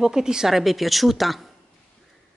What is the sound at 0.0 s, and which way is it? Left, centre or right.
Speech, centre.